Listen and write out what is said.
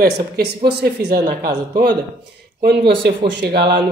Essa, porque se você fizer na casa toda, quando você for chegar lá no